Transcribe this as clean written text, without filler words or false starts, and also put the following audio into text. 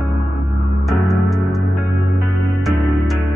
(no speech)